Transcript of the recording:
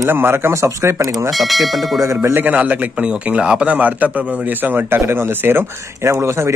மறக்காம சப்ஸ்கிரைப் பண்ணிக்கோங்க. சப்ஸ்கிரைப் பண்ணிட்டு கூட இருக்கிற பெல் ஐக்கான ஆல்ல கிளிக் பண்ணிக்கோங்க, ஓகேங்களா? அப்பதான் நம்ம அடுத்த வீடியோஸ் உங்களுக்கு டக்கு டக்குன்னு வந்து சேரும். ஏன்னா உங்களுக்கு.